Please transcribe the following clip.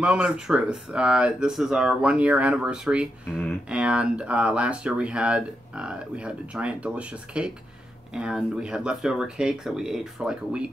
Moment of truth. This is our 1 year anniversary, and last year we had a giant delicious cake, and we had leftover cake that we ate for like a week.